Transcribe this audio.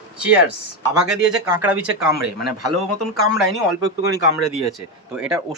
Cheers. বাবাকে দিয়েছে কাঁকড়া বিছে কামড়ে, মানে ভালো মতন কামড়ায়নি, অল্প একটুখানি কামড়ে দিয়েছে। তো এটা।